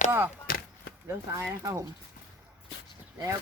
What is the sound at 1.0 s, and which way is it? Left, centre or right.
Speech, right.